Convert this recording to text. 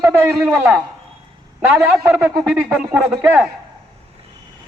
ಇರ್ಲಿಲ್ವಲ್ಲ, ನಾವ್ ಯಾಕೆ ಬರ್ಬೇಕು ಬೀದಿಗೆ ಬಂದು ಕೂರೋದಕ್ಕೆ?